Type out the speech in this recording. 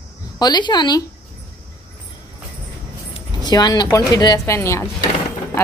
होली शिवानी, शिवानी ने कौन सी ड्रेस पहननी आज?